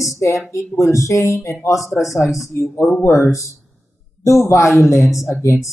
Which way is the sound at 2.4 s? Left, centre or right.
Left.